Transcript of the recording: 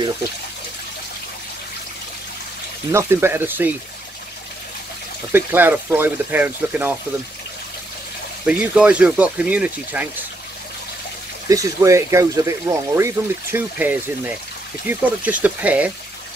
Beautiful. Nothing better to see a big cloud of fry with the parents looking after them. But you guys who have got community tanks, this is where it goes a bit wrong, or even with two pairs in there. If you've got just a pair,